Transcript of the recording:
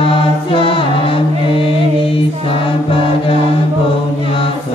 Ca amhehi sambhataṃ puññasampadaṃ